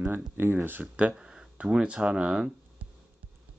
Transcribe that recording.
0이 됐을 때 두 근의 차는.